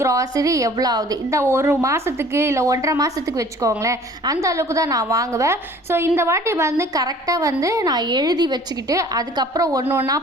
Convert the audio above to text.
Grocery எவ்வளோ ஆகுது இந்த ஒரு மாதத்துக்கு இல்லை 1.5 மாதத்துக்கு வச்சுக்கோங்களேன், அந்த அளவுக்கு தான் நான் வாங்குவேன். ஸோ இந்த வாட்டி வந்து கரெக்டாக வந்து நான் எழுதி வச்சுக்கிட்டு அதுக்கப்புறம் ஒன்று ஒன்றா.